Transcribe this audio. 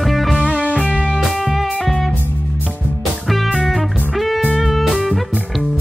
(no speech)